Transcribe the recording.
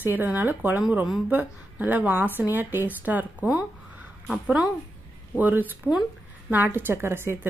செய்கிறதுனால குழம்பு ரொம்ப நல்லா வாசனையாக டேஸ்ட்டாக இருக்கும். அப்புறம் ஒரு ஸ்பூன் நாட்டு சர்க்கரை சேர்த்து.